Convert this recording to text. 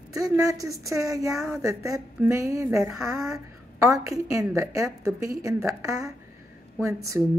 Didn't I just tell y'all that that man, that hierarchy in the F, the B, and the I went to